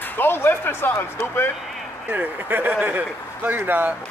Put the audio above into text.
Go lift or something, stupid. No, you're not.